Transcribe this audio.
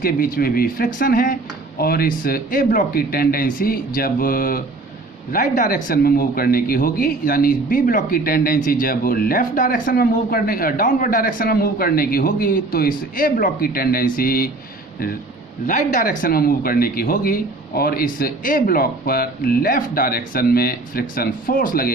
के बीच में भी फ्रिक्शन है और इस ए ब्लॉक की टेंडेंसी जब राइट डायरेक्शन में मूव करने की होगी, यानी बी ब्लॉक की टेंडेंसी जब लेफ्ट डायरेक्शन में मूव करने, डाउनवर्ड डायरेक्शन में मूव करने की होगी, तो इस ए ब्लॉक की tendency right direction में मूव करने की होगी और इस ए ब्लॉक पर लेफ्ट डायरेक्शन में फ्रिक्शन फोर्स लगेगा।